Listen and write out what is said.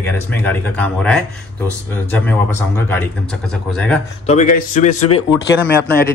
Garage में गाड़ी का काम हो रहा है, तो जब मैं वापस आऊँगा गाड़ी एकदम चकाचक हो जाएगा। तो अभी गाइस सुबह सुबह उठ के ना मैं अपना।